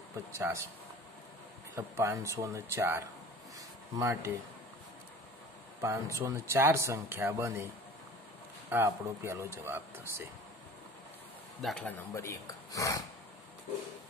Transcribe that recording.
50, એટલે 504. માટે 504 સંખ્યા બને. આ આપણો પહેલો જવાબ થશે. દાખલા નંબર 1.